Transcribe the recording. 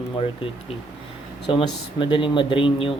more quickly. So, mas madaling madrain yung